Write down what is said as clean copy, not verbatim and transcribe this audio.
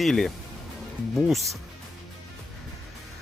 Бус.